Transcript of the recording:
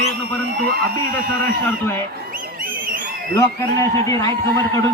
परंतु अभि इथे सरस ठरतोय ब्लॉक करण्यासाठी राईट कव्हर कडून.